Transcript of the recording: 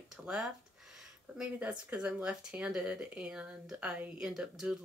To left, but maybe that's because I'm left-handed and I end up doodling.